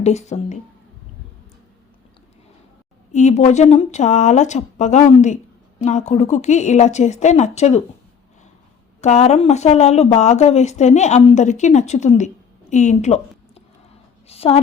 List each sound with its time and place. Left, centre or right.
0.0 s speech: left
3.1 s speech: left
9.0 s a woman's voice: left